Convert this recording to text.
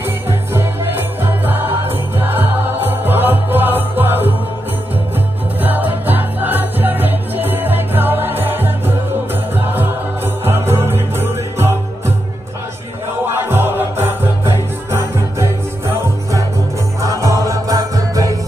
I'm moving to the up, 'cause you know I'm all about the bass, no treble. I'm all about the bass.